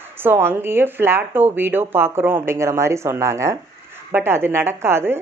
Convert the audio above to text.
So அங்கேயே Plato வீடோ பார்க்குறோம் அப்படிங்கிற மாதிரி சொன்னாங்க. பட் அது நடக்காது.